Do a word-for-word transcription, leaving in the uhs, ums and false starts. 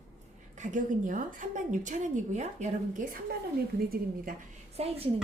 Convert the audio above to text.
가격은요 삼만 육천 원이고요. 여러분께 삼만 원에 보내드립니다. 사이즈는.